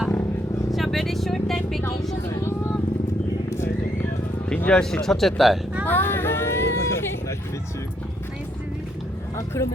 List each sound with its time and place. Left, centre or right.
0.7 s speech: centre
2.3 s speech: left
4.5 s speech: left
4.8 s speech: centre
5.8 s a sound: left
9.6 s speech: left